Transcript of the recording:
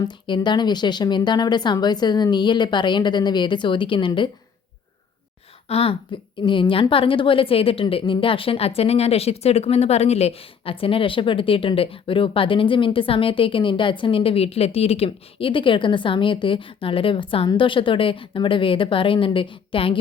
എന്താണ് വിശേഷം, എന്താണ് അവിടെ സംഭവിച്ചതെന്ന് നീയല്ലേ പറയേണ്ടതെന്ന് വേദ ചോദിക്കുന്നുണ്ട്. ആ, ഞാൻ പറഞ്ഞതുപോലെ ചെയ്തിട്ടുണ്ട്. നിന്റെ അച്ഛനെ ഞാൻ രക്ഷിച്ചെടുക്കുമെന്ന് പറഞ്ഞില്ലേ? അച്ഛനെ രക്ഷപ്പെടുത്തിയിട്ടുണ്ട്. ഒരു 15 മിനിറ്റ് സമയത്തേക്ക് നിന്റെ അച്ഛൻ നിന്റെ വീട്ടിലെത്തിയിരിക്കും. ഇത് കേൾക്കുന്ന സമയത്ത് വളരെ സന്തോഷത്തോടെ നമ്മുടെ വേദ പറയുന്നുണ്ട്, thank.